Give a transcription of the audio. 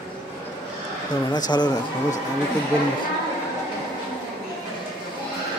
तो महीना चालू रहा, अभी कुछ बोल।